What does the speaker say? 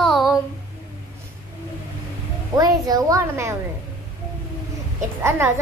Home. Where is the watermelon? It's under.